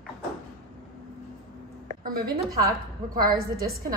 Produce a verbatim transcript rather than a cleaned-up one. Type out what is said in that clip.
Removing the pack requires the disconnection.